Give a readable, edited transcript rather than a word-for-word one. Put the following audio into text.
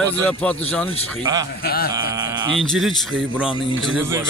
Cezre patlıcanı çıkıyor. İnciri çıkıyor buranın inciri.